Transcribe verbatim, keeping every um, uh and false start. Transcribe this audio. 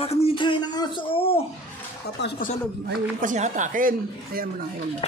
Kami tayo ng aso, oh. Papasok ka sa loob. Ay, huwag kasi hatakin. Ayan mo lang, ayan mo.